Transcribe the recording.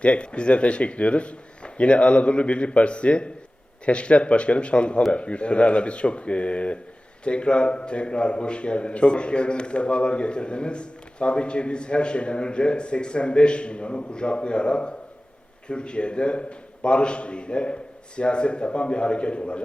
Peki, biz de teşekkür ediyoruz. Yine Anadolu Birlik Partisi Teşkilat Başkanım Şanlar Yurtpınar'la biz çok Tekrar tekrar hoş geldiniz. Hoş geldiniz, sefalar getirdiniz. Tabii ki biz her şeyden önce 85 milyonu kucaklayarak Türkiye'de barış diliyle siyaset yapan bir hareket olacak.